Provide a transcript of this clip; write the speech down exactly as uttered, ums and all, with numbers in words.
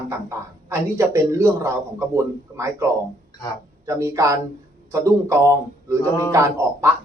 ต่างๆ อันนี้จะเป็นเรื่องราวของกระบวนไม้กลอง ครับ จะมีการสะดุ้งกลอง หรือจะมีการออกปะ